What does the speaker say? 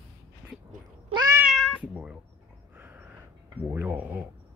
뭐요? 뭐요? 뭐요?